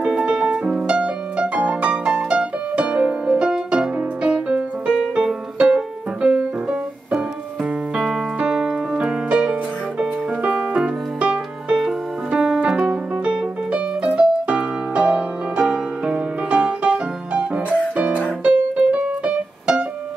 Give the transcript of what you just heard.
(no speech)